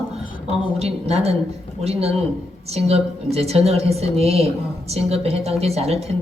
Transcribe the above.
우리는 진급 이제 전역을 했으니 진급에 해당되지 않을 텐데.